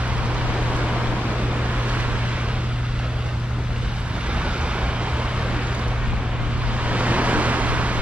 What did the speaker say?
(no speech)